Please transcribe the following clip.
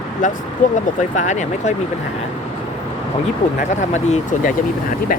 แล้วพวกระบบไฟฟ้าเนี่ยไม่ค่อยมีปัญหา ของญี่ปุ่นนะก็ทำมาดีส่วนใหญ่จะมีปัญหาที่แบต